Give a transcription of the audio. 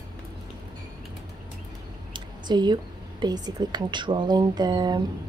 So you basically controlling the